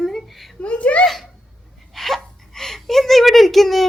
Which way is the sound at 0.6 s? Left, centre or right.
Left.